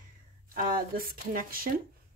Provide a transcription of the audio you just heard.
This connection.